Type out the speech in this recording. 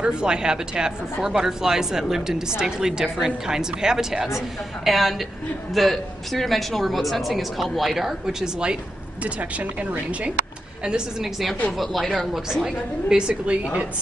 Butterfly habitat for four butterflies that lived in distinctly different kinds of habitats. And the three-dimensional remote sensing is called LiDAR, which is light detection and ranging. And this is an example of what LiDAR looks like. Basically, it's